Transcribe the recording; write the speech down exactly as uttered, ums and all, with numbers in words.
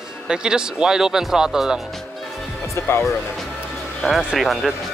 Like you just wide open throttle lang. What's the power on it? Uh, three hundred.